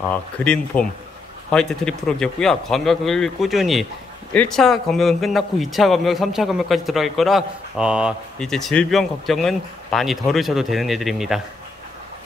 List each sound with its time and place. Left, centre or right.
0.1 s speech: centre